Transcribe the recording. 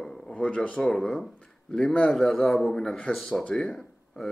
Hoca sordu. Limâze gâbu minel hissati?